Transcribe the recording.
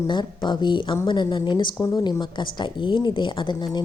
ಪುನರ್ಪವಿ ಅಮ್ಮನನ್ನು ನೆನೆಸ್ಕೊಂಡು ನಿಮ್ಮ ಕಷ್ಟ ಏನಿದೆ ಅದನ್ನು.